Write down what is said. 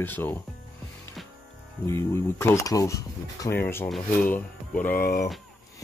So we close with the clearance on the hood. But.